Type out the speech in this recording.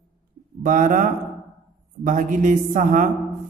12 भागिले 6.